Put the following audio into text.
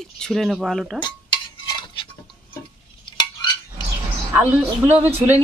ছুলে নেবো আলুটা। আলুগুলো আমি ছুলে।